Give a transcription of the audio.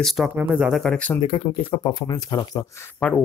Stock में हमने ज़्यादा करेक्शन देखा क्योंकि इसका परफॉर्मेंस खराब था, बट।